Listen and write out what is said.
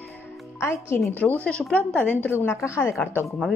Hay quien introduce su planta dentro de una caja de cartón, como habéis